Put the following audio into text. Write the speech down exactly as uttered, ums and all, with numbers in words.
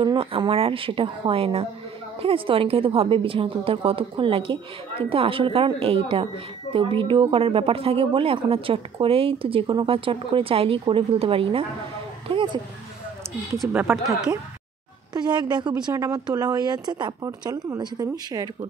জন্য আমার আর সেটা হয় না, ঠিক আছে। তো অনেকে হয়তো ভাববে বিছানা তুলতে আর কতক্ষণ লাগে, কিন্তু আসল কারণ এইটা। তো ভিডিও করার ব্যাপার থাকে বলে এখন আর চট করেই তো যে কোনো কাজ চট করে চাইলেই করে ফেলতে পারি না, ঠিক আছে, কিছু ব্যাপার থাকে। তো যাই হোক, দেখো বিছানাটা আমার তোলা হয়ে যাচ্ছে। তারপর চলো তোমাদের সাথে আমি শেয়ার করি।